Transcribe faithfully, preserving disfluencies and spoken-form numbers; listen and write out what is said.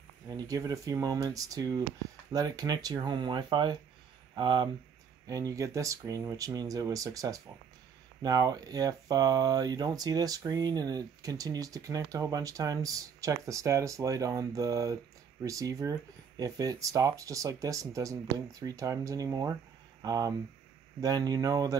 And you give it a few moments to let it connect to your home Wi-Fi, um, and you get this screen, which means it was successful. Now, if uh, you don't see this screen and it continues to connect a whole bunch of times, check the status light on the receiver. If it stops just like this and doesn't blink three times anymore, um, then you know that